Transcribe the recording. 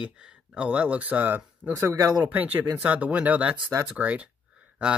Oh, that looks like we got a little paint chip inside the window. That's great.